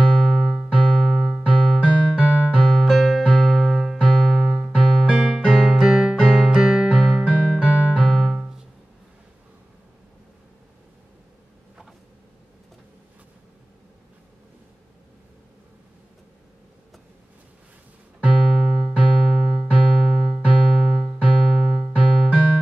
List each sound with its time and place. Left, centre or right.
0.0 s keyboard: centre
1.5 s music: centre
1.8 s music: centre
2.5 s electric piano: centre
5.0 s keyboard: centre
6.5 s music: centre
7.2 s music: centre
8.0 s keyboard: centre
8.4 s music: centre
18.2 s keyboard: centre